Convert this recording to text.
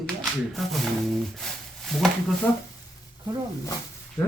예, 땄어. 뭐가 찍었어? 그럼.